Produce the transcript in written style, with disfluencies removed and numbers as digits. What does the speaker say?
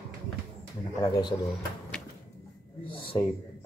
May nakalagay sa loob. Safe.